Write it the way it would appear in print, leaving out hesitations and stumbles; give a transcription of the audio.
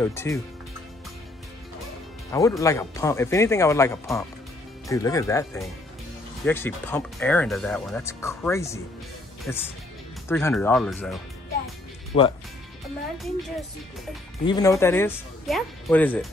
Too. I would like a pump. If anything, I would like a pump. Dude, look at that thing. You actually pump air into that one. That's crazy. It's $300 though. Yeah. What? Imagine just. Do you even know what that is? Yeah. What is it?